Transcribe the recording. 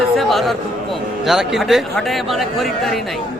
বাজার খুব কম। যারা কিনবে? হাটে মানে খরিদ্দারি নাই।